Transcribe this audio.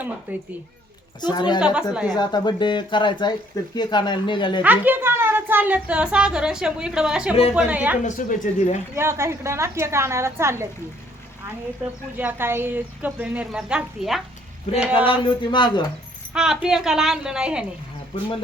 चमकतोय ती. तूच उलटा सारे आल्या तर बसला. तिचा आता बर्थडे करायचा आहे, तर केक आणायला निघाले. हा, केक आणायला चालल्यात सागर आणि शंभू. इकडे बघा, शंभू पण आहे या. तिकडनं शुभेच्छा दिल्या. या का इकडं ना केक आणायला चालल्या ती. आणि इथं पूजा काय कपडे निर्म्यात घालती या. प्रियंका लागली होती माग. हा, प्रियंकाला आणलं नाही ह्याने. पण म्हणलं.